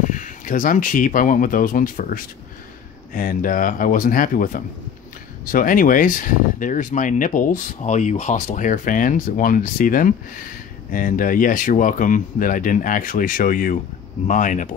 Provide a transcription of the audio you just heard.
Because I'm cheap, I went with those ones first, and I wasn't happy with them. So anyways, there's my nipples, all you Hostel Hair fans that wanted to see them. And yes, you're welcome that I didn't actually show you my nipples.